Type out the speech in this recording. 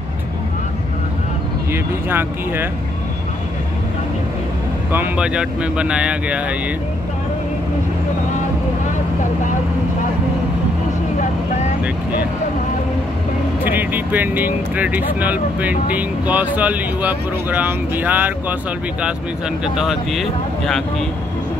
ये भी झांकी है, कम बजट में बनाया गया है ये। देखिए, 3D painting, traditional painting, Kaushal Yuva programme, Bihar Kaushal Vikas mission के तहत ये झांकी।